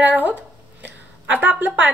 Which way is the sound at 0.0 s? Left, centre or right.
Right.